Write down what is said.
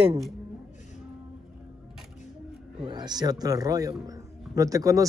Hace otro rollo, man. No te conocí.